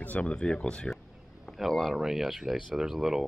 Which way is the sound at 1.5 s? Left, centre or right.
Centre.